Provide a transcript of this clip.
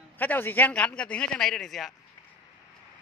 เขาเจ้าสิแข่งขันกันติเฮ็ดจังไดเดี๋ยวนี้เสี่ย